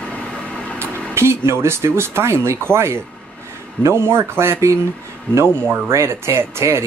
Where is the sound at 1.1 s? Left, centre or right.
Right.